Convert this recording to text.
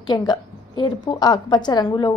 ముఖ్యంగా ఎరుపు, ఆకుపచ్చ రంగులో.